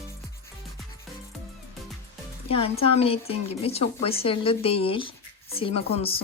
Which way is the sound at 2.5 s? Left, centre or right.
Centre.